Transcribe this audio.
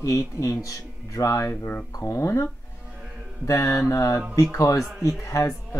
8-inch driver cone. Then because it has a